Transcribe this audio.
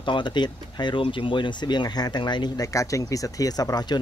តទៅទៀត ហើយរួមជាមួយនឹងស្បៀងអាហារទាំងឡាយនេះដែលកើតចេញពីសទ្ធាសប្បុរសជន។